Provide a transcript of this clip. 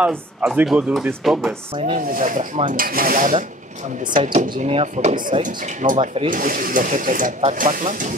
As we go through this progress. My name is Abdurrahman Ismail Adan. I'm the site engineer for this site, Nova 3, which is located at Third Parkland.